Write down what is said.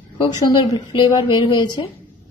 খুব সুন্দর ফ্লেভার বের হয়েছে।